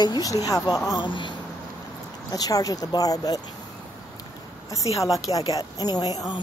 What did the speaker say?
They usually have a charger at the bar, but I see how lucky I get. Anyway,